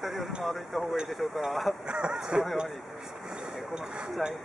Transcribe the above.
よりも歩いた方がいいでしょうから、そのように、このちっちゃい。